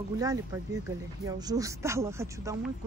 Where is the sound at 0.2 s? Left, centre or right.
Centre.